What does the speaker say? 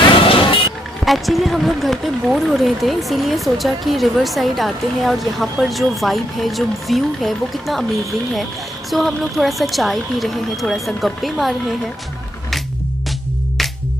Actually हम लोग घर पे बोर हो रहे थे, इसीलिए सोचा कि रिवर साइड आते हैं और यहाँ पर जो वाइब है, जो व्यू है, वो कितना अमेजिंग है। सो हम लोग थोड़ा सा चाय पी रहे हैं, थोड़ा सा गप्पे मार रहे हैं।